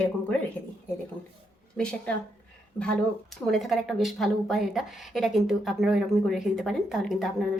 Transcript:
এরকম করে রেখে দিই। এই দেখুন, বেশ একটা ভালো মনে থাকার একটা বেশ ভালো উপায় এটা। এটা কিন্তু আপনারাও এরকমই করে রেখে দিতে পারেন, তাহলে কিন্তু আপনাদের।